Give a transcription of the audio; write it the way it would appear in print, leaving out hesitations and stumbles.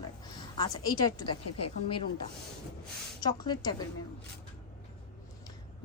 আচ্ছা, এইটা একটু দেখাই ভাই এখন, মেরুনটা, চকলেট টাইপের মেরুন।